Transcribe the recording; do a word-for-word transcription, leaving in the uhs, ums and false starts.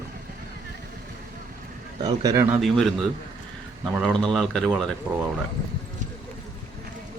ആൾക്കാരാണ് അധികം വരുന്നത്. നമ്മുടെ അവിടെ നിന്നുള്ള ആൾക്കാർ വളരെ കുറവാണ് അവിടെ.